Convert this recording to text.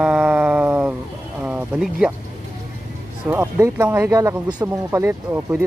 Baligya. So update lang mga higala kung gusto mong palit o pwede.